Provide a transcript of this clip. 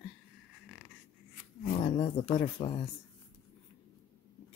Oh, I love the butterflies.